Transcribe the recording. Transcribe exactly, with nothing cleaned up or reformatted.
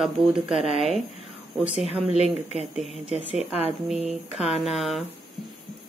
बोध कराए उसे हम लिंग कहते हैं। जैसे आदमी, खाना।